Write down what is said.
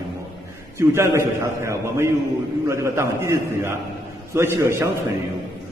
就这个小乡村，我们又用了这个当地的资源，做起了乡村旅游。